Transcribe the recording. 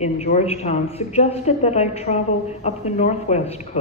In Georgetown suggested that I travel up the northwest coast.